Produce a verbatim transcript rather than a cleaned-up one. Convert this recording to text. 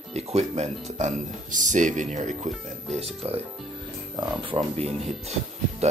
equipment and saving your equipment basically um, from being hit.